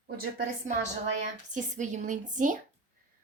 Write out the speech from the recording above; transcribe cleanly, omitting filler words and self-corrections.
Отже, пересмажила я всі свої млинці.